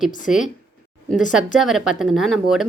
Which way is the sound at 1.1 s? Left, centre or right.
Centre.